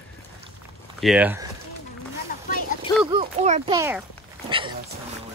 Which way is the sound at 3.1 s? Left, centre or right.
Centre.